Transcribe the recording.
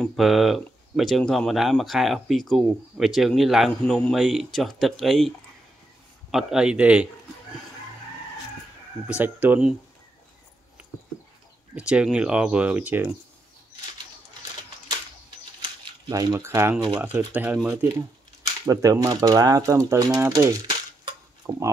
ប្រើស្បែកជើងធម្មតាមួយខែអស់2គូស្បែកជើងនេះឡើងភ្នំអីចុះទឹកអីអត់អីទេពីសាច់ទន់ស្បែកជើងនេះល្អប្រើស្បែកជើងដៃមួយខាងក៏វាក់ធ្វើតេស្តឲ្យមើលទៀតបើត្រឹមមកបន្លាទៅមិនទៅណាទេកុំ។